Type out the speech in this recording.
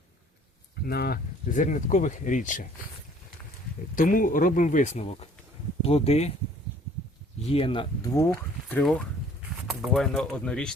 На зерняткових рідше. Тому робимо висновок. Плоди є на двох, трьох, буває на однорічних.